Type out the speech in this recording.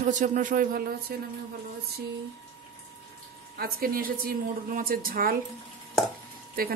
করছি আপনারা সবাই ভালো আছেন, আমিও ভালো আছি। আজকে নিয়ে এসেছি মৌরলা মাছের ঝাল। তো এখানে।